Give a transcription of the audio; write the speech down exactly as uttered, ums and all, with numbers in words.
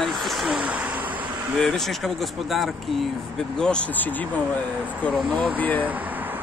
Kryminalistyczną Wyższej Szkoły Gospodarki w Bydgoszczy z siedzibą w Koronowie.